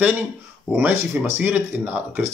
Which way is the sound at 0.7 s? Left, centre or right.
Right.